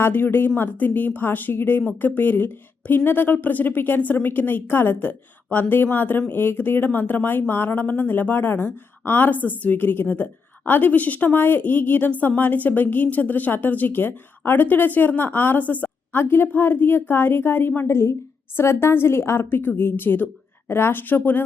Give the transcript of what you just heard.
ജാതിയുടെയും മതത്തിന്റെയും ഭാഷയുടെയും ഒക്കെ പേരിൽ ഭിന്നതകൾ പ്രചരിപ്പിക്കാൻ ശ്രമിക്കുന്ന ഇക്കാലത്ത് വന്ദേമാതരം ഏകതയുടെ മന്ത്രമായി മാറണമെന്ന നിലപാടാണ് RSS സ്വീകരിക്കുന്നത്. അതിവിശിഷ്ടമായ ഈ ഗീതം സമ്മാനിച്ച ബങ്കിം ചന്ദ്ര ചാറ്റർജിക്ക് അടുത്തിടെ ചേർന്ന RSS അഖില ഭാരതീയ കാര്യകാരി മണ്ഡലിൽ ശ്രദ്ധാഞ്ജലി അർപ്പിക്കുകയും ചെയ്തു. രാഷ്ട്ര.